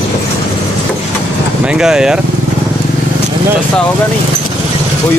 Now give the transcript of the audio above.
महंगा है यार, सस्ता होगा नहीं कोई।